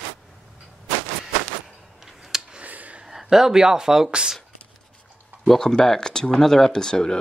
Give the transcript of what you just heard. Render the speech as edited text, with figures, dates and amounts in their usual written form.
That'll be all, folks. Welcome back to another episode